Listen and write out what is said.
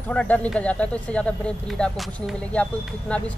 थोड़ा डर निकल जाता है। तो इससे ज़्यादा ब्रेव ब्रीड आपको कुछ नहीं मिलेगी। आपको कितना भी।